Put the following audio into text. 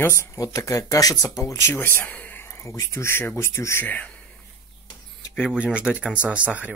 Вот такая кашица получилась. Густющая, густющая. Теперь будем ждать конца осахаривания.